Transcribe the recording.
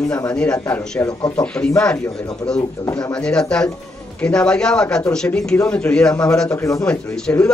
Una manera tal, o sea, los costos primarios de los productos, de una manera tal que navegaba 14.000 kilómetros y eran más baratos que los nuestros, y se lo iba.